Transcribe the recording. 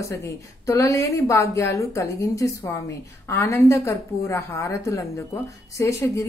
తులలేని భాగ్యాలు కలిగించు స్వామి. ఆనంద కర్పూర హారతులందుకో శేషగిరి.